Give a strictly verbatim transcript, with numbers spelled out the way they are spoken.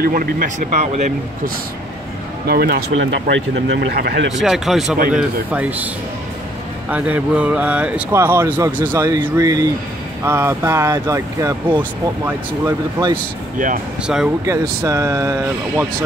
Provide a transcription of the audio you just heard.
Want to be messing about with them because knowing us, we'll end up breaking them. Then we'll have a hell of an See how close up on the face, and then we'll. Uh, it's quite hard as well because there's like these really uh, bad, like uh, poor spotlights all over the place. Yeah. So we'll get this uh, once.